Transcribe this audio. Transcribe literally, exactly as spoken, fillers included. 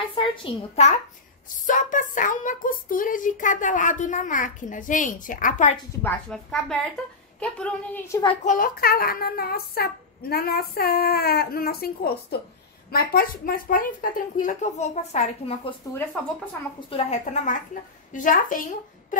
Certinho, tá? Só passar uma costura de cada lado na máquina, gente. A parte de baixo vai ficar aberta, que é por onde a gente vai colocar lá na nossa, na nossa, no nosso encosto. Mas pode, mas podem ficar tranquila que eu vou passar aqui uma costura, só vou passar uma costura reta na máquina, já venho pra